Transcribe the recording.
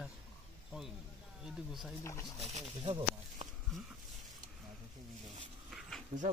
Oi, etu gusa, etu gusa.